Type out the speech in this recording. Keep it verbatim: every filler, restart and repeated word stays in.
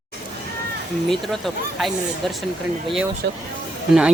મિત્રો, તો ફાઇનલી દર્શન કરીને વહી આવ્યો છો અને.